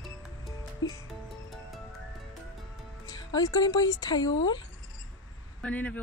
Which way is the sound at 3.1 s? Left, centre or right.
Centre.